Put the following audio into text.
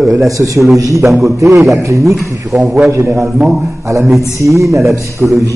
La sociologie d'un côté et la clinique qui renvoie généralement à la médecine, à la psychologie.